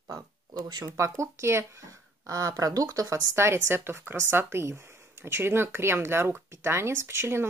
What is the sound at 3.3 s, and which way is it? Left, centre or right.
Speech, right.